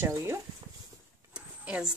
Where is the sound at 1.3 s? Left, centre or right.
Centre.